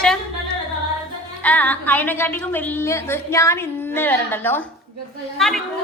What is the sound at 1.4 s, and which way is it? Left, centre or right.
A woman's voice, centre.